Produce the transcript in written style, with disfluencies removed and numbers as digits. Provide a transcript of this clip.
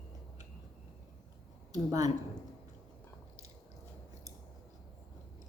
อยู่บ้าน